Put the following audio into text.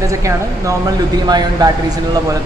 ഒക്കെയാണ് normal lithium ion ബാറ്ററീസിനുള്ള പോലെ.